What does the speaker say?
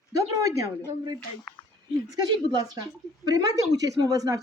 Доброго дня, Олю. Добрий день. Скажіть, будь ласка, приймати участь в мовознавчій